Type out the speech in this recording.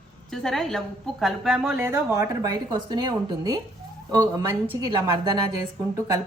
చూసారా, ఇలా ఉప్పు కలిపామో లేదో వాటర్ బయటకు వస్తూనే ఉంటుంది. మంచిగా ఇలా మర్దనా చేసుకుంటూ.